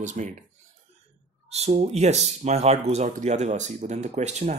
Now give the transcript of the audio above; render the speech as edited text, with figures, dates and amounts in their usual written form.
Was made. So yes, my heart goes out to the Adivasi, but then the question I